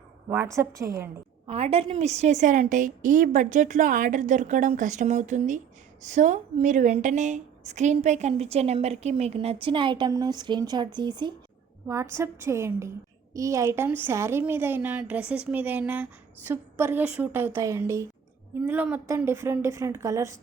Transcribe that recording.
WhatsApp చేయండి. ఆర్డర్ని miss చేశారంటే ఈ బడ్జెట్లో ఆర్డర్ దొరకడం కష్టమవుతుంది. సో మీరు వెంటనే స్క్రీన్పై కనిపించే నెంబర్కి మీకు నచ్చిన ఐటెంను స్క్రీన్ షాట్ తీసి వాట్సాప్ చేయండి. ఈ ఐటమ్ శారీ మీదైనా డ్రెస్సెస్ మీదైనా సూపర్గా సూట్ అవుతాయండి. ఇందులో మొత్తం different different colours.